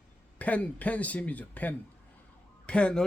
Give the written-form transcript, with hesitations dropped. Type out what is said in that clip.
팬심이죠. 팬을.